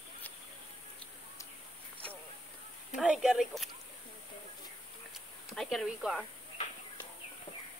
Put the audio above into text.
Ay, qué rico. Ay, qué rico.